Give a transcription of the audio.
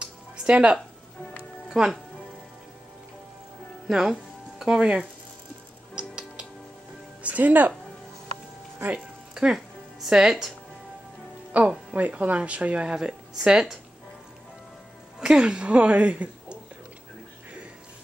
Stand up. Come on. No. Come over here. Stand up. All right. Come here. Sit. Oh, wait. Hold on. I'll show you I have it. Sit. Good boy.